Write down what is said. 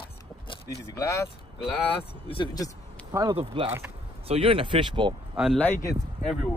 This is glass, glass. This is just panels of glass. So you're in a fishbowl and light gets everywhere.